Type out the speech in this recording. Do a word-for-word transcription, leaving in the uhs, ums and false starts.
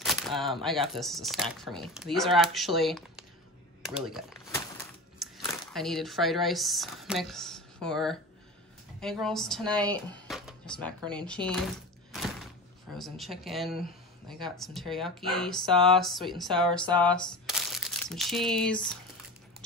Um, I got this as a snack for me. These are actually really good. I needed fried rice mix for egg rolls tonight. Just macaroni and cheese, frozen chicken. I got some teriyaki sauce, sweet and sour sauce, some cheese,